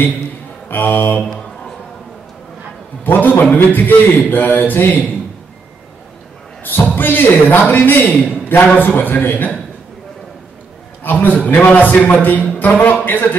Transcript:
वधु भन्ने बित्तिकै चाहिँ सबैले राम्ररी नै बिहा गर्छु भन्छ नि, होइन, आफ्नो हुनेवाला श्रीमती। तर मलाई एज अ।